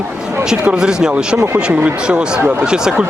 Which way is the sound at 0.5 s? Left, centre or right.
Centre.